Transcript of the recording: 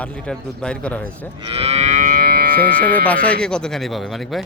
8 litre দুধ বাইর করা হয়েছে, সেই হিসাবে বাসায় গিয়ে কতখানি পাবে মানিক ভাই?